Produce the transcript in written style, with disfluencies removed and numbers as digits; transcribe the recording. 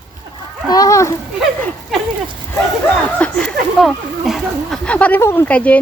Oh. Pare mo kung kay Jenny.